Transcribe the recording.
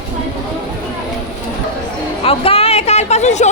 अहो काय कालपासून.